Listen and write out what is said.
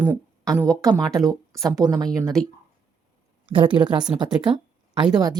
అను ఒక్క మాటలో సంపూర్ణమయ్యున్నది. గలతీయులకు రాసిన పత్రిక 5వ.